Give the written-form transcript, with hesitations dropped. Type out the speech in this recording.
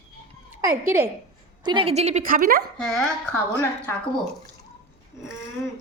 এই কি রে, তুই নাকি জিলিপি খাবি না? হ্যাঁ, খাবো না, থাকবো।